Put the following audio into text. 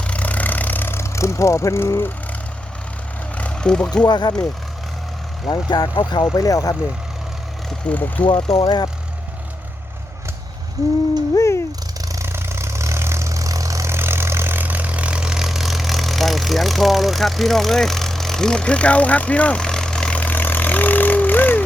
คุณพ่อเพิ่น ปลูกบักทั่วครับนี่ หลังจากเอาเข่าไปแล้วครับนี่ สิปลูกบักทั่วต่อเลยครับ ฟังเสียงทอรถครับพี่น้องเอ้ย หมดคือเก่าครับพี่น้อง